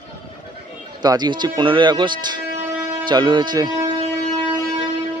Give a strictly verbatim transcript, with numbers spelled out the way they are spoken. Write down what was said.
তো আজকে হচ্ছে পনেরোই আগস্ট, চালু হয়েছে।